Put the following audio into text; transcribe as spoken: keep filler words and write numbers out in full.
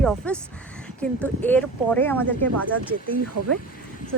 Office, কিন্তু এর পরে আমাদেরকে বাজার যেতেই হবে। তো।